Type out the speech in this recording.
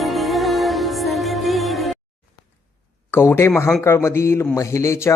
कवठे महांकाळमधील महिलेच्या.